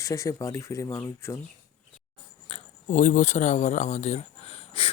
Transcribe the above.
শেষে বাড়ি ফিরে মানুষজন। ওই বছর আবার আমাদের।